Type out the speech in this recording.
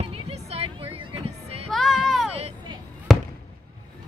Can you decide where you're gonna sit? Sit.